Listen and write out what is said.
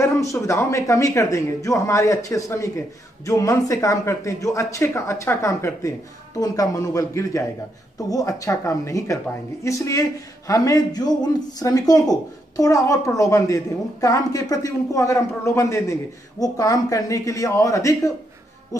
अगर हम सुविधाओं में कमी कर देंगे, जो हमारे अच्छे श्रमिक हैं, जो मन से काम करते हैं, जो अच्छा काम करते हैं, तो उनका मनोबल गिर जाएगा, तो वो अच्छा काम नहीं कर पाएंगे। इसलिए हमें जो उन श्रमिकों को थोड़ा और प्रलोभन दे दें, उन काम के प्रति उनको अगर हम प्रलोभन दे देंगे, वो काम करने के लिए और अधिक।